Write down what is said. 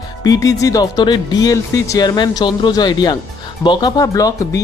PTG দপ্তরের DLC chairman Chandrajoy Reang, Bakafa block.